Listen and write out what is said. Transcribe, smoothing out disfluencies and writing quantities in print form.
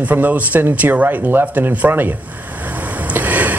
From those sitting to your right and left and in front of you.